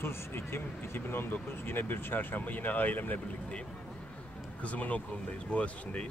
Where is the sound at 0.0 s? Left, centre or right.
Left.